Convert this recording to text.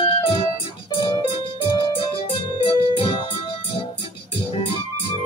(no speech)